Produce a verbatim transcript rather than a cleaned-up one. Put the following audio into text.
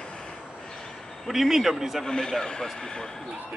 What do you mean nobody's ever made that request before?